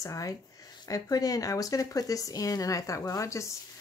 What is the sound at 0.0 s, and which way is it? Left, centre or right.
Speech, left.